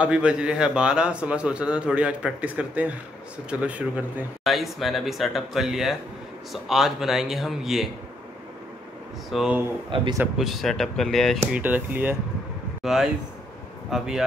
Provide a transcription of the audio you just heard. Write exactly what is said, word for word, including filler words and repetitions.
अभी बज रहे हैं बारह, सो मैं सोच रहा था थोड़ी आज प्रैक्टिस करते हैं। सो चलो शुरू करते हैं। गाइस मैंने अभी सेटअप कर लिया है। सो आज बनाएंगे हम ये। सो अभी सब कुछ सेटअप कर लिया है, शीट रख लिया है। गाइस अभी।